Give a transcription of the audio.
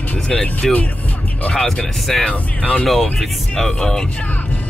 It's gonna do or how it's gonna sound. I don't know if it's.